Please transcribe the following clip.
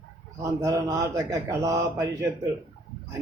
ఆంధ్ర నాటక కళా పరిషత్తులు.